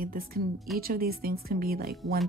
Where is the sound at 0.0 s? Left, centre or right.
Right.